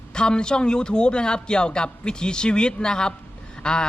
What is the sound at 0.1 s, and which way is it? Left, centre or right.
A man's voice, centre.